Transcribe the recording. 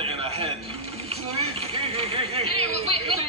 In her head. Wait, wait.